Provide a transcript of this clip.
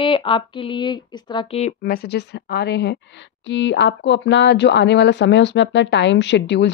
आपके लिए इस तरह के मैसेजेस आ रहे हैं कि आपको अपना जो आने वाला समय है उसमें अपना टाइम शेड्यूल।